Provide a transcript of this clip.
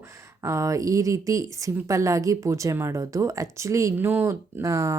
ಈ ರೀತಿ ಸಿಂಪಲ್ಲಾಗಿ ಪೂಜೆ ಮಾಡೋದು. ಆ್ಯಕ್ಚುಲಿ ಇನ್ನೂ.